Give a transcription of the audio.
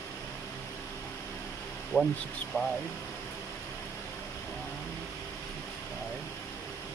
165. 165.